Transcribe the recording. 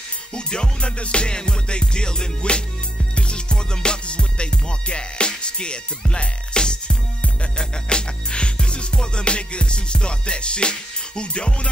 Who don't understand what they dealing with. This is for them buckers with they mark ass, scared to blast. This is for them niggas who start that shit, who don't.